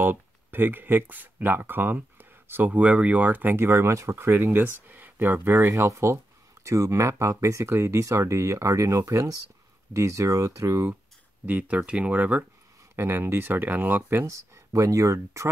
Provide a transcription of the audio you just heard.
Called pighix.com. So whoever you are, thank you very much for creating this. They are very helpful to map out. Basically, these are the Arduino pins, D0 through D13, whatever. And then these are the analog pins. When you're